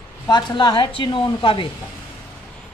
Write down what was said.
पाछला है चिनोन का बेता।